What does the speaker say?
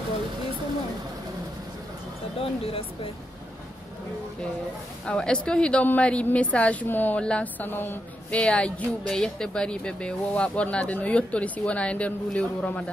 Doucement. Ça donne du respect. Ok. Awa, est-ce que hiɗon mari message mo lansanon ɓeya jiwɓe yette bariɓe ɓe wowa ɓornaade no yottori si wona e nder ndu lewru Ramadan?